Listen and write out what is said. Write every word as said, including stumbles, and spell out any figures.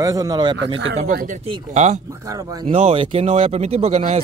Eso no lo voy a permitir tampoco. ¿Ah? No, es que no voy a permitir porque no es.